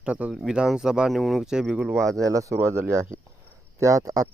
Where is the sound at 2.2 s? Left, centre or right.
Right.